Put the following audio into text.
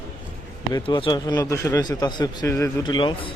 বেতুয়া চরফ্যাশনের উদ্দেশ্যে রয়েছে তাসিফ সিরিজের দুটি লঞ্চ।